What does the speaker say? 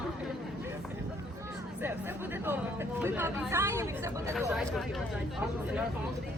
Все буде добре. Ми пообіцяємо, і все буде добре.